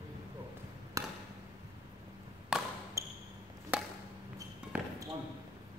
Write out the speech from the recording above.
One.